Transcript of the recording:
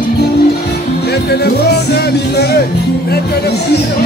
Les téléphones libérés. Les téléphones.